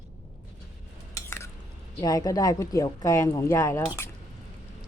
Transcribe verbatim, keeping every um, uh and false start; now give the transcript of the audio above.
ยายก็ได้ก๋วยเตี๋ยวแกงของยายแล้ว